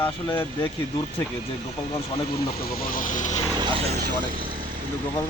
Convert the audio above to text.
আসলে দেখি দূর থেকে যে গোপালগঞ্জ অনেক উন্নত, গোপালগঞ্জ আশা বেশি অনেক, কিন্তু গোপালগঞ্জ।